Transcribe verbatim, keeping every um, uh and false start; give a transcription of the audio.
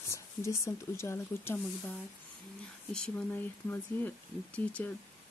जिस सिमत उजाला गो चमकदार। यह वनान यथ मज यह टीचर।